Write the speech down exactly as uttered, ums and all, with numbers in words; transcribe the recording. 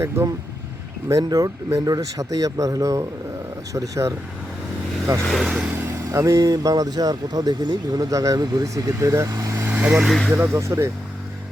একদম main road, main রোডের সাথেই আপনার হলো সরিষার চাষ করেছে। আমি বাংলাদেশে আর কোথাও দেখিনি, বিভিন্ন জায়গায় আমি ঘুরেছি, কিন্তু এটা আমার নিজ জেলা যশোরে।